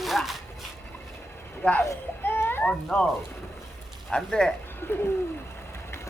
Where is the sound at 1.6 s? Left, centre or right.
Left.